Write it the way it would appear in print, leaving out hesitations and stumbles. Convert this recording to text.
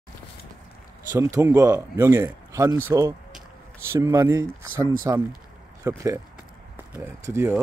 전통과 명예 한서 심마니 산삼협회 드디어.